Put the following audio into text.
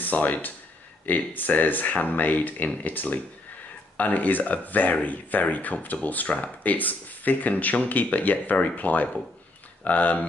Side, it says handmade in Italy, and it is a very, very comfortable strap. It's thick and chunky, but yet very pliable.